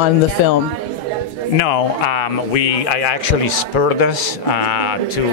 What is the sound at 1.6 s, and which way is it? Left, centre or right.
Speech, left.